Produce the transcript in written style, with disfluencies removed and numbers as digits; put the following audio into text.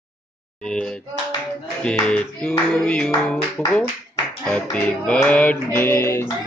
Birthday to you, Puku. Happy birthday.